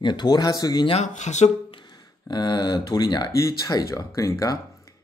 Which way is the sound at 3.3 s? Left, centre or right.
Left.